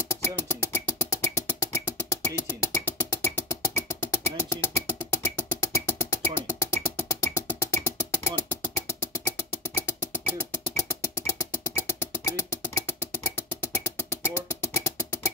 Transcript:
17, 18, 19, 20, 1, 2, 3, 4.